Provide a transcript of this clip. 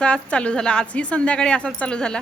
आज चालू झाला, आजही संध्याकाळी असाच चालू झाला.